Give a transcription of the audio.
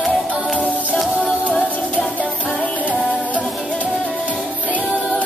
Oh, show the world you got that fire. Feel the